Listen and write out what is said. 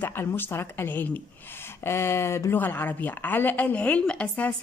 المشترك العلمي باللغة العربية. على العلم أساسا.